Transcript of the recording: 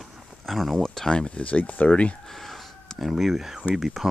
I don't know what time it is, 8:30, and we'd be pumping.